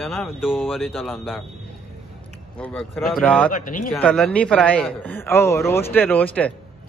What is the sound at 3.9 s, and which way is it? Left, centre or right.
Speech, centre.